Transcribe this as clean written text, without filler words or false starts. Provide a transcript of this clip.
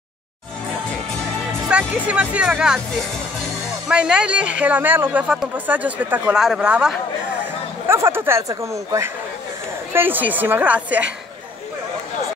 Stanchissima sì ragazzi. Mainelli e la Merlo che ha fatto un passaggio spettacolare, brava. E ho fatto terza comunque. Felicissima, grazie.